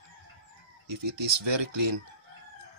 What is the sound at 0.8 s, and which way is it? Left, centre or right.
Speech, right.